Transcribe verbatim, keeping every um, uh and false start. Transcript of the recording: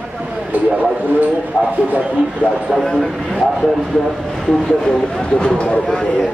मेरी आवाज सुन रहे हैं आपके साथी राजपाल सिंह, आपका इंतजार सूचना केंद्र जयपुर हमारे पर कर रहे हैं।